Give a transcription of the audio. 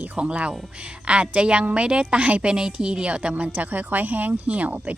ของเรา อาจจะยังไม่ได้ตายไปในทีเดียว แต่มันจะค่อยๆ แห้งเหี่ยวไป